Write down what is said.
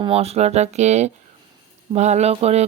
মশলাটাকে ভালো করে।